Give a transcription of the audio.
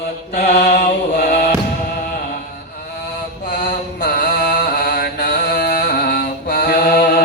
Sutvā appamāṇābhā